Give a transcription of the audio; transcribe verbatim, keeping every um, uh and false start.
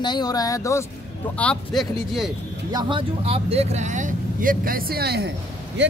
नहीं हो रहे हैं दोस्त। तो आप देख लीजिए, यहाँ जो आप देख रहे हैं ये कैसे आए हैं। ये।